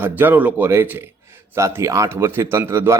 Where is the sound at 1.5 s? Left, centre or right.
Right.